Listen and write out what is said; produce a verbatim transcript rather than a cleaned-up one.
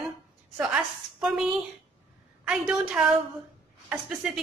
So as for me, I don't have a specific